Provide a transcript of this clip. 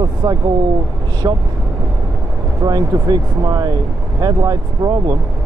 Motorcycle shop trying to fix my headlights problem.